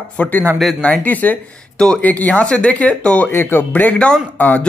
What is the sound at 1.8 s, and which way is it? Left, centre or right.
Speech, centre.